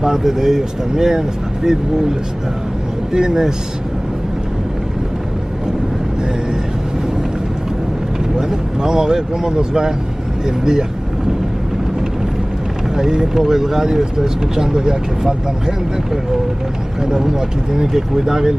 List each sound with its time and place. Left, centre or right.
0.0 s speech: centre
8.4 s speech: right
12.9 s speech: right
17.0 s speech: centre